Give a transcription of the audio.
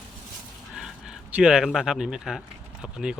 ชื่ออะไรกันบ้างครับนี่แม่ค้าครับคนนี้